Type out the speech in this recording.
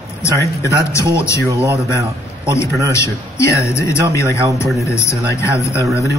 Sorry? That taught you a lot about entrepreneurship. Yeah, it taught me like how important it is to like have a revenue.